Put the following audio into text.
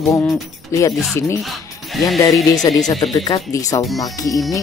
Bong lihat di sini, yang dari desa-desa terdekat di Saumlaki ini